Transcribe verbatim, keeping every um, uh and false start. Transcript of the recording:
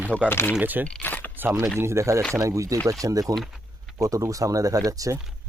অন্ধকার হয়ে গেছে, সামনে জিনিস দেখা যাচ্ছে না, বুঝতেই পারছেন। দেখুন কতটুকু সামনে দেখা যাচ্ছে।